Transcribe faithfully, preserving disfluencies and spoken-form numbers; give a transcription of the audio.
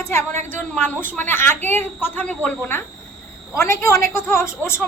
কাছে এমন একজন মানুষ, মানে আগের কথা আমি বলবো না, অনেকে অনেক কথা ওর।